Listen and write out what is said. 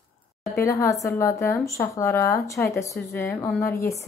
Belə hazırladım uşaqlara, çay da süzüm, onlar yesin.